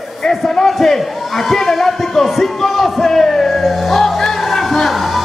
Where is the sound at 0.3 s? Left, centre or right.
Centre.